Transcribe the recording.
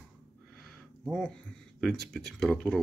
Ну, в принципе, температура.